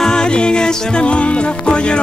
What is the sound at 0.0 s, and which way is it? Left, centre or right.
Music, centre.